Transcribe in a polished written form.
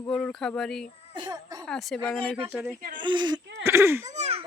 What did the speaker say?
গরুর খাবারই আছে বাগানের ভিতরে।